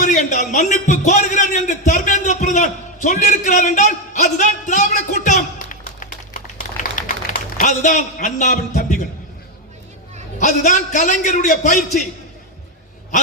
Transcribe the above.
என்றால் மன்னிப்பு கோருகிறேன் என்று தர்மேந்திர பிரதான் சொல்லியிருக்கிறார் என்றால் அதுதான் திராவிட கூட்டம், அதுதான் அண்ணாவின் தம்பிகள், அதுதான் கலைஞருடைய பயிற்சி.